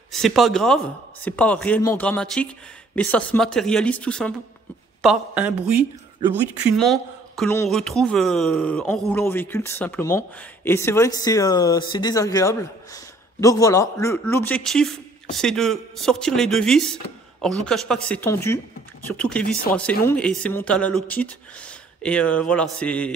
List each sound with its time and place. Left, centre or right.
0.1 s a man's voice: centre
19.4 s speech: left
19.7 s a man's voice: centre